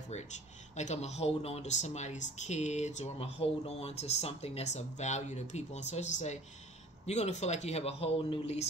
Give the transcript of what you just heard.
Leverage. Like I'm going to hold on to somebody's kids, or I'm going to hold on to something that's of value to people. And so I just say, you're going to feel like you have a whole new lease.